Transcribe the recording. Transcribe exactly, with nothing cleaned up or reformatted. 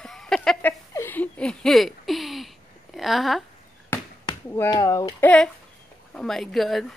Aha. Wow. Eh. Oh my God.